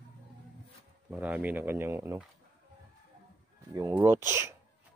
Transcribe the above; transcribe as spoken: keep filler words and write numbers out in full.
Marami ng kanyang ano, yung roots.